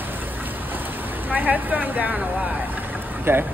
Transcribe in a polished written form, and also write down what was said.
My head's going down a lot. Okay.